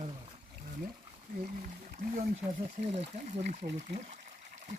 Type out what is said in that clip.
Var. Yani videonun içerisinde seyrederken görmüş olursunuz.